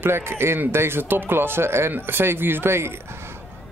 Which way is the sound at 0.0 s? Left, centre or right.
Right.